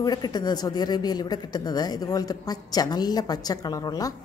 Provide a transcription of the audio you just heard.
ഇവിടെ കിട്ടുന്നത്, സൗദി അറേബ്യയിൽ ഇവിടെ കിട്ടുന്നത് ഇതുപോലത്തെ പച്ച, നല്ല പച്ച കളറുള്ള.